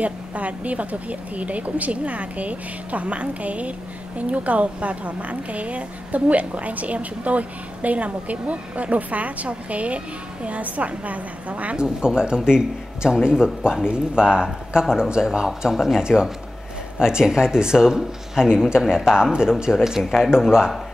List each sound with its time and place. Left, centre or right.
0.0 s a woman's voice: right
11.7 s speech: right